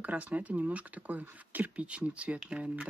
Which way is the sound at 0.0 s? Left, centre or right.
Right.